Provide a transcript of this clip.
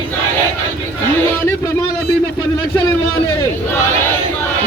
ఇవ్వాలి. ప్రమాద బీమా 10 లక్షలు ఇవ్వాలి.